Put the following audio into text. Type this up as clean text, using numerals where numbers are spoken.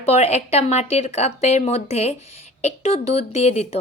পর একটা মাটির কাপের মধ্যে একটু দুধ দিয়ে দিত।